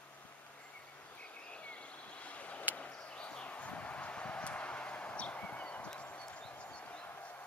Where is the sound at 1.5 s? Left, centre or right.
Left.